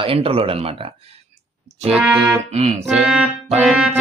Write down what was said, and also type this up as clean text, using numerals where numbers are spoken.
Interlude అనమాట. చేతు పంచ.